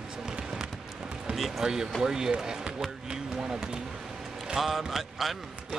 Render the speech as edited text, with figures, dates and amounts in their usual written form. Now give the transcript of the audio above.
Are you where do you want to be? I'm.